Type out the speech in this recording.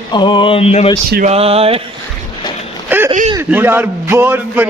ओम नमः शिवाय। यार बहुत।